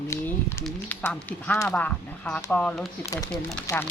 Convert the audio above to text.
นี้ 35 บาทนะคะ ก็ลด 10%เหมือนกัน